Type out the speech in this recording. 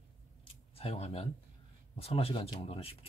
사용하면 뭐 서너 시간 정도는 쉽게.